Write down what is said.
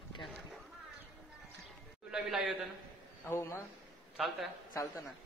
तुला B live येतं ना? हो मग. चालतंय. चालतं ना.